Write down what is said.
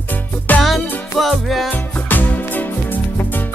Done for real.